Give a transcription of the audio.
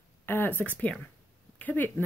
At 6 p.m. Could be,